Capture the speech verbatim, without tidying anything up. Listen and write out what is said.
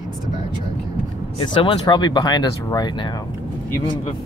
Needs to backtrack here. If someone's probably behind us right now. Even before.